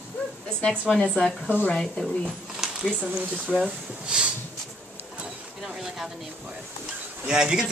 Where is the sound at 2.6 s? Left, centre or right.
Centre.